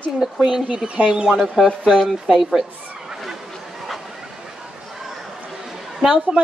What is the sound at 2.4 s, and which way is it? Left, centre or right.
Speech, centre.